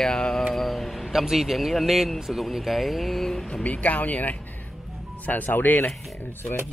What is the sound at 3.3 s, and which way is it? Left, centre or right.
Speech, left.